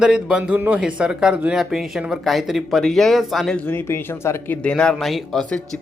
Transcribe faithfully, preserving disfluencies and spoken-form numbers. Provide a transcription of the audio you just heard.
बंधूंनो, हे सरकार जुन्या पेन्शनवर काहीतरी पर्यायच आणेल, जुनी पेन्शन सारखी देणार नाही असेच.